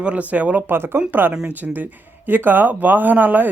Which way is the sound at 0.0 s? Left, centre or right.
Right.